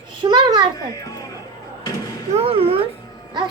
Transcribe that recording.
Şımarma artık. Ne olmuş? Ya.